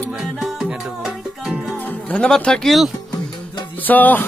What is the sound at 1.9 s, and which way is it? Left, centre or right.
Music, left.